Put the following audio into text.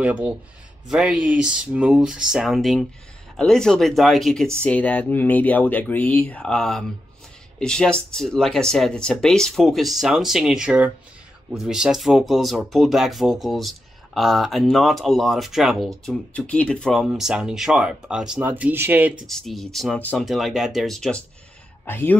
Very smooth sounding, a little bit dark, you could say that. Maybe I would agree. It's just, like I said, it's a bass focused sound signature with recessed vocals or pulled back vocals, and not a lot of treble to keep it from sounding sharp. It's not V-shaped, it's not something like that. There's just a huge